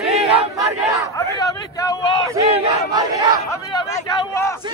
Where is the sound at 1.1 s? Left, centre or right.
Centre.